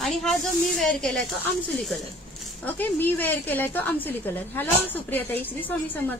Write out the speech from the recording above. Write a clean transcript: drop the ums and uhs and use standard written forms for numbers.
आणि हा जो मी वेअर केलाय तो आमसुली कलर. ओके, मी वेअर केलाय तो आमसुली कलर. हॅलो सुप्रियाताई, श्री स्वामी समर्थ.